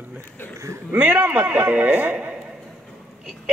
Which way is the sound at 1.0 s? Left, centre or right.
Right.